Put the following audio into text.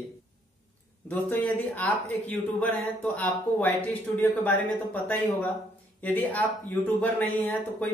दोस्तों, यदि आप एक यूट्यूबर हैं तो आपको YT studio के बारे में तो पता ही होगा। यदि आप यूट्यूबर नहीं हैं तो कोई